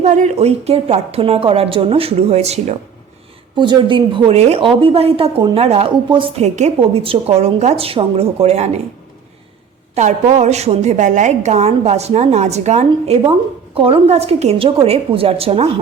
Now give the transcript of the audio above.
পরিবারের ঐক্যের প্রার্থনা করার জন্য শুরু হয়েছিল। পুজোর দিন ভোরে অবিবাহিতা কন্যারা উপোস থেকে পবিত্র করম গাছ সংগ্রহ করে আনে। তারপর সন্ধেবেলায় গান বাজনা, নাচ গান এবং করম গাছকে কেন্দ্র করে পূজার্চনা হয়।